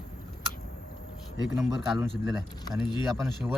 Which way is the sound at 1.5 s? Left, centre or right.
Centre.